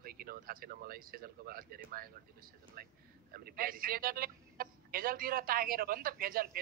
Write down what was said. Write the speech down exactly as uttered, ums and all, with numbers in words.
खै किन हो थाहा छैन मलाई। सेजलको अलिक धेरै माया गरिदिनु सेजललाई, हाम्रो प्यारी। सेजलले फेजलतिर ताकेर हो नि त, फेजल।